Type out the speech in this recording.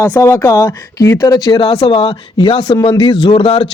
असावा का की इतर चेहरा असावा यासंबंधी जोरदार.